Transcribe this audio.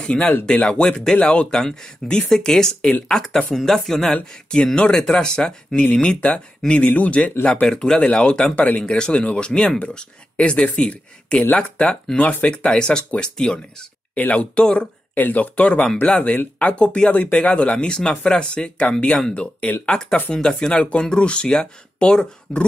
Original de la web de la OTAN dice que es el acta fundacional quien no retrasa, ni limita, ni diluye la apertura de la OTAN para el ingreso de nuevos miembros. Es decir, que el acta no afecta a esas cuestiones. El autor, el doctor Van Bladel, ha copiado y pegado la misma frase cambiando el acta fundacional con Rusia por